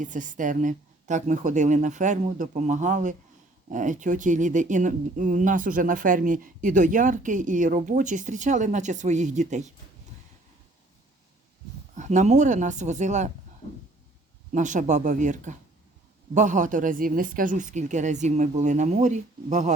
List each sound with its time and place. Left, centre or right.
0.0 s speech: right
11.9 s speech: right
14.5 s speech: right